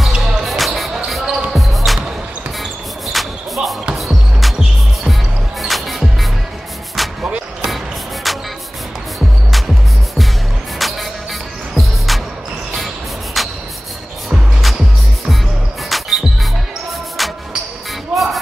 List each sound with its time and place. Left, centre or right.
0.0 s basketball bounce: centre
3.1 s music: centre
10.8 s music: centre
12.1 s music: centre
12.7 s a sound: centre
14.3 s music: centre
15.9 s music: centre
18.1 s a sound: centre